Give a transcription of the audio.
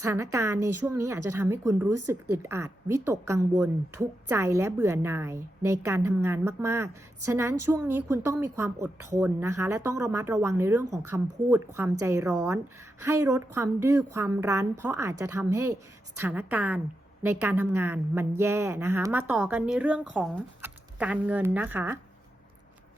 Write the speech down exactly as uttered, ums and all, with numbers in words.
สถานการณ์ในช่วงนี้อาจจะทำให้คุณรู้สึกอึดอัด วิตกกังวล ทุกข์ใจและเบื่อหน่ายในการทำงานมากๆ ฉะนั้นช่วงนี้คุณต้องมีความอดทนนะคะ และต้องระมัดระวังในเรื่องของคำพูด ความใจร้อน ให้ลดความดื้อความรั้น เพราะอาจจะทำให้สถานการณ์ในการทำงานมันแย่นะคะ มาต่อกันในเรื่องของ การเงินนะคะ